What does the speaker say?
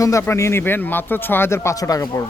আপনারা নিয়ে নেবেন, মাত্র 6500 টাকা পড়বে।